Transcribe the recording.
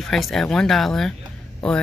Priced at $1 or